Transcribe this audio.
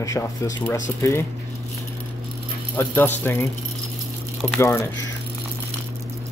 Finish off this recipe, a dusting of garnish.